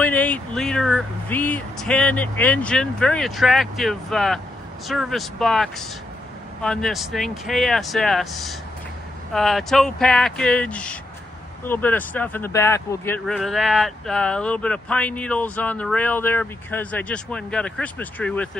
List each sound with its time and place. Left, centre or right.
0.0 s speech: centre